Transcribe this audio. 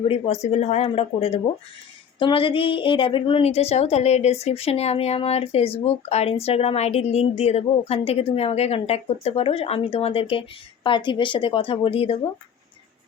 Possible হয় আমরা করে দেবো। তোমরা যদি এই র্যাবিটগুলো নিতে চাও তাহলে ডেসক্রিপশানে আমি আমার ফেসবুক আর ইনস্টাগ্রাম আইডির লিঙ্ক দিয়ে দেবো, ওখান থেকে তুমি আমাকে কন্ট্যাক্ট করতে পারো। আমি তোমাদেরকে পার্থিবের সাথে কথা বলিয়ে দেবো।